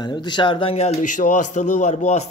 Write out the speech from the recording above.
Dışarıdan geldi işte o hastalığı var, bu hastalığı.